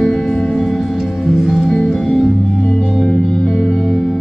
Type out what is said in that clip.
(no speech)